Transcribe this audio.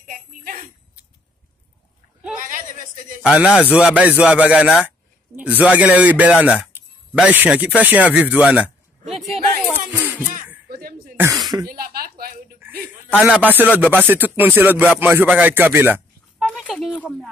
Ana, zo a, bay zo a vag Ana. Zo a genlè rebèl Ana. Bay chyen, ki fè chyen an viv tou Ana. Ana pase lòt bò, pase tout moun se lòt bò y ap manje, ou pa ka ret kanpe la.